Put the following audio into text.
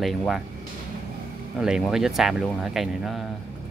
Liền qua cái vết sam luôn là cái cây này nó.